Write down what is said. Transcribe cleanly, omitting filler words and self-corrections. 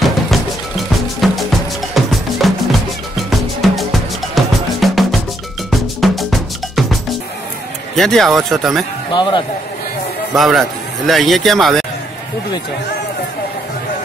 ક્યાંથી આવો છો તમે? બાવરાથી. બાવરાથી. એટલે અહીંયા કેમ આવે? ઊંટ વેચવા.